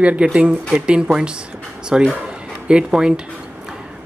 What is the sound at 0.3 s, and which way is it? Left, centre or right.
Speech, centre.